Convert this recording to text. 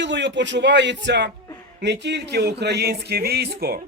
Силою почувається не тільки українське військо.